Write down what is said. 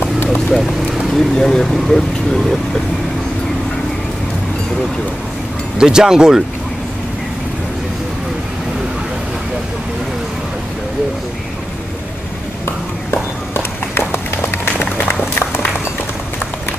The jungle.